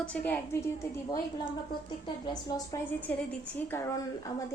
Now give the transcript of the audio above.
হচ্ছে গিয়ে এক ভিডিওতে দিব। এগুলো আমরা প্রত্যেকটা ড্রেস লস প্রাইসে ছেড়ে দিচ্ছি, কারণ আমাদের।